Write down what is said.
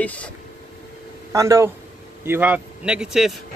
Handle, you have negative.